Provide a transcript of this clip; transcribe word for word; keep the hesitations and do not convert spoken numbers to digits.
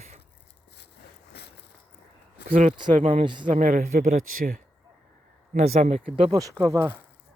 Wkrótce mamy zamiar wybrać się na zamek do Bożkowa.